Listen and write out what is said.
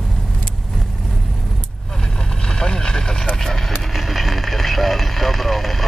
Konkursu Pani Elżbieta Sacza w tej drugiej godzinie pierwsza z dobrą.